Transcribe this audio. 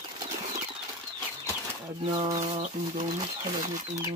عندنا اندومي، شحال عندنا اندومي؟